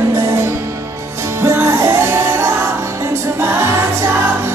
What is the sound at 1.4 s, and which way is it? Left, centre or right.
Music, right.